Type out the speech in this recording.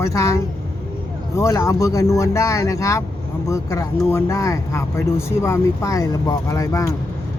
ไปทาง โอ้ละอำเภอกระนวนได้นะครับอำเภอกระนวนได้ไปดูซิว่ามีป้ายบอกอะไรบ้าง